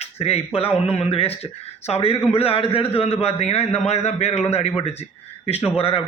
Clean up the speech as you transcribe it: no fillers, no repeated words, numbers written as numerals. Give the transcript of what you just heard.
சரியா? இப்போல்லாம் ஒன்றும் வந்து வேஸ்ட்டு. ஸோ அப்படி இருக்கும்பொழுது அடுத்தடுத்து வந்து பார்த்தீங்கன்னா இந்த மாதிரி தான் பேர்கள் வந்து அடிபட்டுச்சு. விஷ்ணு போகிறாரு.